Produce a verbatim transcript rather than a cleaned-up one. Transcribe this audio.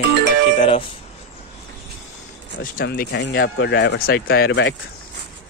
की तरफ। फर्स्ट हम दिखाएंगे आपको ड्राइवर साइड का एयरबैग।